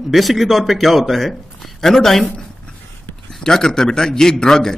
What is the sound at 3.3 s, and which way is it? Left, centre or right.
A man's voice, centre.